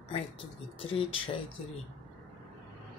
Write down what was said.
Ајтуги три, четири.